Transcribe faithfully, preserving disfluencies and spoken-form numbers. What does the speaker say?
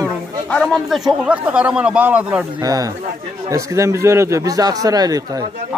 Karaman bize çok uzak da Karaman'a bağladılar bizi ya. He. Eskiden biz öyle diyor. Biz de Aksaraylıyız dayı.